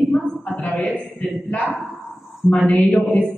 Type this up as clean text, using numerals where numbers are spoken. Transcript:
A través del Plan Maneiro.